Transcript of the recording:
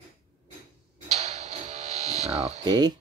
Okay.